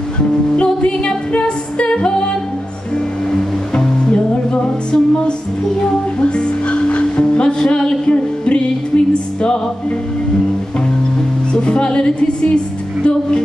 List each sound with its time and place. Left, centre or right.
0.6 s music: left
2.0 s a capella: left
3.7 s music: left
6.1 s music: left
7.4 s music: left
8.1 s music: left
11.5 s music: left